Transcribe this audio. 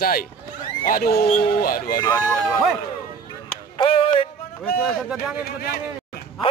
Aduh, aduh, aduh, aduh, aduh. Poin. Wes, wes, aja diangin, aja diangin.